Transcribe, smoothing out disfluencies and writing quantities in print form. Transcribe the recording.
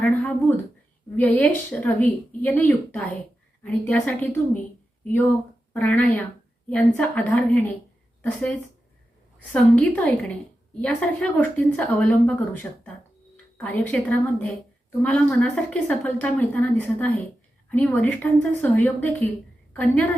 हा बुध व्ययेश रवी याने युक्त आहे आणि त्यासाठी तुम्ही योग, प्राणायाम यांचा आधार घेणे तसेच संगीत ऐकणे यासारख्या गोष्टींचा अवलंब करू शकतात. कार्यक्षेत्रामध्ये तुम्हाला मनासारखी सफलता मिळताना दिसत आहे आणि वरिष्ठांचा सहयोग देखील कन्या.